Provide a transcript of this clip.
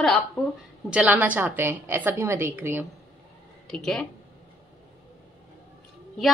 और आपको जलाना चाहते हैं, ऐसा भी मैं देख रही हूँ, ठीक है। या।